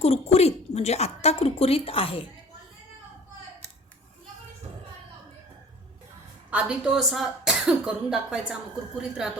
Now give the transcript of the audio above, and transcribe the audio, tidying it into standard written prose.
कुरकुरीत म्हणजे आत्ता कुरकुरीत आहे. आधी तो असा करून दाखवायचा, मग कुरकुरीत राहतो.